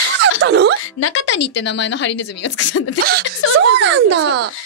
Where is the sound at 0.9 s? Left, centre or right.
Left.